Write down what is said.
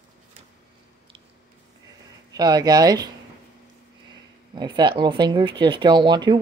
Sorry guys. My fat little fingers just don't want to